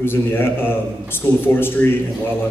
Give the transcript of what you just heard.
He was in the School of Forestry and Wildlife.